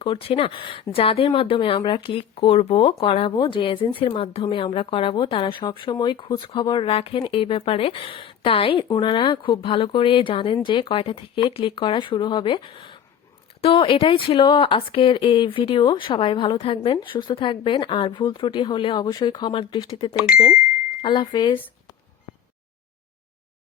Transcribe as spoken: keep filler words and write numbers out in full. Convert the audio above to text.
করছি না। যাদের মাধ্যমে আমরা ক্লিক করব, করাবো, যে এজেন্সির মাধ্যমে আমরা করাবো, তারা সবসময় খোঁজ খবর রাখেন এই ব্যাপারে। তাই ওনারা খুব ভালো করে জানেন যে কয়টা থেকে ক্লিক করা শুরু হবে। তো এটাই ছিল আজকের এই ভিডিও। সবাই ভালো থাকবেন, সুস্থ থাকবেন, আর ভুল ত্রুটি হলে অবশ্যই ক্ষমার দৃষ্টিতে দেখবেন। আল্লাহ হাফেজ।